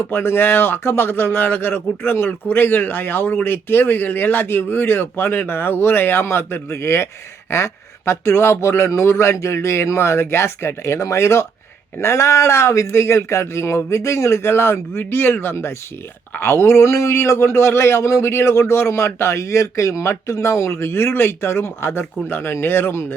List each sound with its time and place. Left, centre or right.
0.0 s a man's voice: left